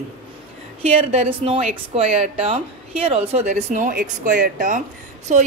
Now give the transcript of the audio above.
Here there is no x square term. Here also there is no x square term. So